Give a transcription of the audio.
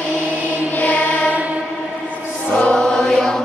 Imię swoją.